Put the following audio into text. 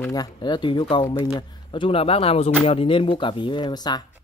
Nhà. Đấy là tùy nhu cầu mình. Nói chung là bác nào mà dùng nhiều thì nên mua cả vỉ về xài.